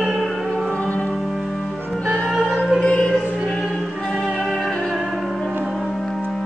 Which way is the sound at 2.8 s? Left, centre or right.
Left.